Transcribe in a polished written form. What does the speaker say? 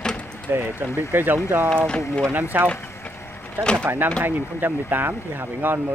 để chuẩn bị cây giống cho vụ mùa năm sau. Chắc là phải năm 2018 thì Hà Bảy Ngon mới.